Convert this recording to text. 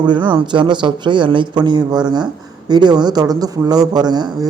அப்படின்னா நம்ம சேனலை subscribe and like பண்ணி பாருங்கள். வீடியோ வந்து தொடர்ந்து ஃபுல்லாகவே பாருங்கள்.